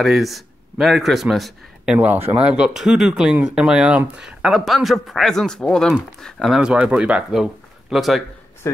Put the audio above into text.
That is Merry Christmas in Welsh. And I've got two Dukelings in my arm and a bunch of presents for them. And that is why I brought you back, though. It looks like